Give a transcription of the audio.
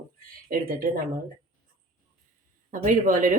എടുത്തിട്ട് നമ്മൾ അപ്പോൾ ഇതുപോലൊരു.